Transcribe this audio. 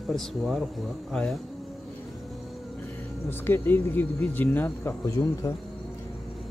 पर सवार हुआ आया। उसके इर्द गिर्द भी जिन्नात का हुजूम था।